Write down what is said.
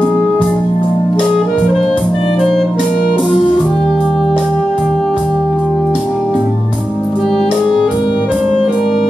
(no speech)